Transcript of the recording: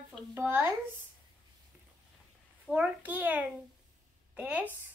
Buzz, Forky, and this.